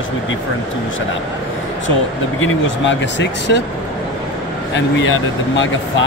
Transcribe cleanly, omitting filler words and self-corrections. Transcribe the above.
With different tools set up. So the beginning was Malga 6, and we added the Malga 5.